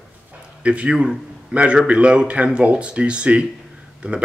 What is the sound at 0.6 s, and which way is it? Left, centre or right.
Speech, right.